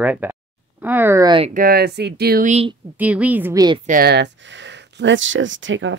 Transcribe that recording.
Right back. All right, guys. See Dewey? Dewey's with us. Let's just take off.